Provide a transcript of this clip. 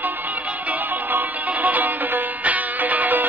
(no speech)